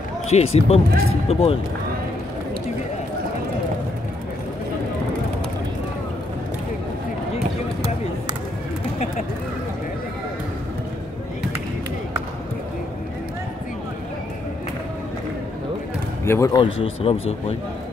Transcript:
Shit, simple, simple ball. 11 all, so seram so point.